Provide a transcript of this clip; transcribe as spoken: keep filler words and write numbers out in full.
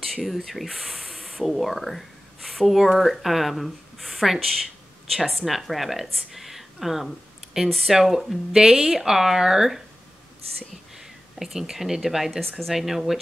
Two, three, four, four um, French chestnut rabbets. Um, and so they are, let's see, I can kind of divide this because I know which